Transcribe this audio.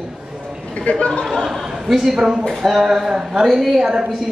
Puisi perempuan. Hari ini ada puisi.